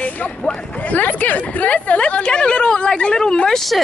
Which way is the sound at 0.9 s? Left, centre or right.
Left.